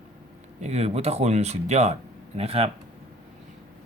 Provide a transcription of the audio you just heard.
นี่คือพุทธคุณสุดยอดนะครับ